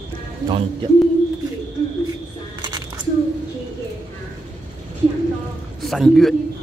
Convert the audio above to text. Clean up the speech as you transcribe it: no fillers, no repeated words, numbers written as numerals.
当3月。